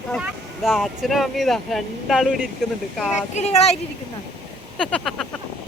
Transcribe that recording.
ഇതാ അച്ഛനും അമ്മയും ഇതാ രണ്ടാളും കൂടി ഇരിക്കുന്നുണ്ട്. കിളികളായിട്ടിരിക്കുന്ന.